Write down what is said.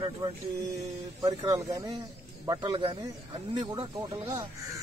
పరికరాలు కానీ బట్టలు కానీ అన్నీ కూడా టోటల్గా.